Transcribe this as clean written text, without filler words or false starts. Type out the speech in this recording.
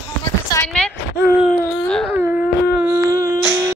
Homework assignment?